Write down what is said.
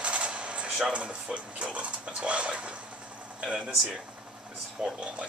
I shot him in the foot and killed him. That's why I liked it. And then this here is horrible.